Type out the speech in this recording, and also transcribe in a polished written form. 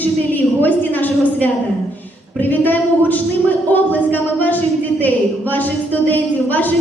Вчителі, гості нашого свята. Привітаємо гучними оплесками ваших дітей, ваших студентів, ваших